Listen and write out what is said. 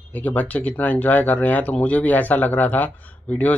देखिए बच्चे कितना एंजॉय कर रहे हैं, तो मुझे भी ऐसा लग रहा था वीडियोस।